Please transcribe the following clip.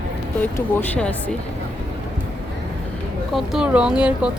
তো একটু বসে আছি। কত রঙের কত।